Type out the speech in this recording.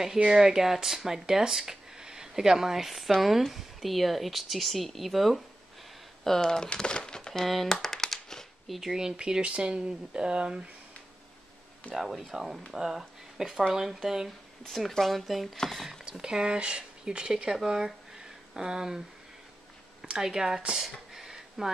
Right here I got my desk. I got my phone, the HTC Evo, pen, Adrian Peterson, what do you call him? McFarlane thing. It's the McFarlane thing. Got some cash, huge Kit Kat bar. I got my